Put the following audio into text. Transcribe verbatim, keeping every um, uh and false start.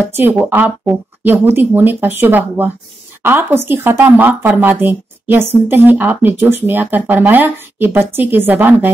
बच्चे को आपको यहूदी होने का शुबा हुआ, आप उसकी खता माफ फरमा दें। यह सुनते ही आपने जोश में आकर फरमाया कि बच्चे की जबान गायब।